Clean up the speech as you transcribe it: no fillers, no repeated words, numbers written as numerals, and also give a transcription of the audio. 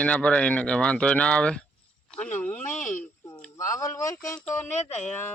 ના ભરાય, એને કંઈ વાંધો ના આવે. અને હું મેં વાવલ હોય કઈ તો ને જાય.